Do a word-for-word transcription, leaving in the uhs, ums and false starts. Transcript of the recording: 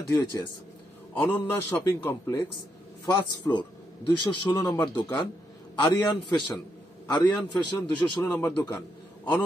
D H S, Ananya shopping complex, first floor, দুইশো ষোলো নম্বর দোকান, আরিয়ান ফ্যাশন, আরিয়ান ফ্যাশন, দুশো ষোলো নম্বর দোকান।